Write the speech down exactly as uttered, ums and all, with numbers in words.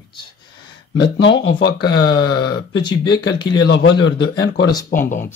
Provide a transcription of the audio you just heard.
Maintenant, on va, euh, petit b, calculer la valeur de n correspondante.